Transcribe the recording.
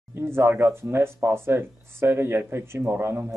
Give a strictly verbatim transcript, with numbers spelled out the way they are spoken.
Ինչ զարգացումներ սպասել «Սերը երբեք չի մոռանում»